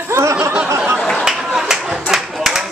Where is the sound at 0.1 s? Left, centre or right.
Right.